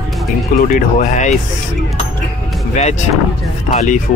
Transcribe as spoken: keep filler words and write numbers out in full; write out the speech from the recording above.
Included हो है इस वेज थाली।